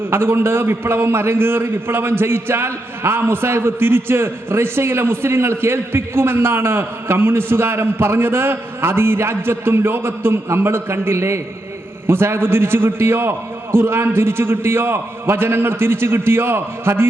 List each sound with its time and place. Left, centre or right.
0.1 s a man's voice: right